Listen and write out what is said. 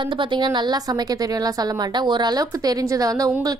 வந்து பார்த்தீங்கன்னா நல்லா சமைக்க தெரியும்லாம் சொல்ல மாட்டேன். ஓரளவுக்கு தெரிஞ்சதை வந்து உங்களுக்கு.